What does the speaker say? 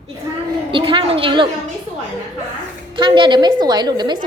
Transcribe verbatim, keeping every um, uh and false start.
อีกข้างหนึ่ง อีกข้างหนึ่งเองลูก ยังไม่สวยนะคะ ข้างเดียวเดี๋ยวไม่สวยลูกเดี๋ยวไม่ส